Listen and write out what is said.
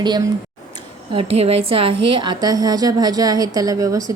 Medium ठेवायचं आहे. आता ह्या ज्या भाज्या आहेत त्याला व्यवस्थित.